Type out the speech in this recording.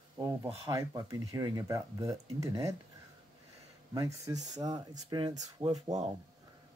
All the hype I've been hearing about the internet makes this experience worthwhile.